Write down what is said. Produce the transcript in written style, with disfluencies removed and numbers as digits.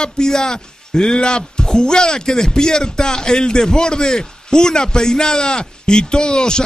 Rápida, la jugada que despierta, el desborde, una peinada y todos.